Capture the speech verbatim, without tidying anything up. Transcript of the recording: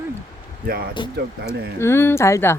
야, 진짜 달네. 음, 달다.